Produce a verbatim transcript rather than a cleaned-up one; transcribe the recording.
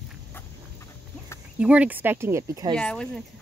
You weren't expecting it because... Yeah, I wasn't.